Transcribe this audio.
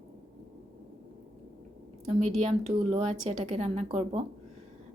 Medium to low আছে, এটাকে রান্না করব।